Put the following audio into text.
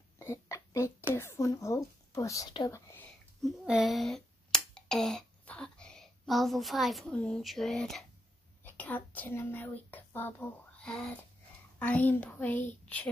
A bit of fun Hulkbuster, Marvel 500, a Captain America bobblehead, Iron Preacher.